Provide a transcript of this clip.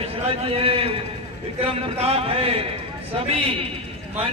मिश्रा जी है, विक्रम प्रताप है, सभी।